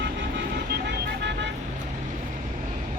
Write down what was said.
(no speech)